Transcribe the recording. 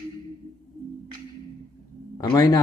I might not.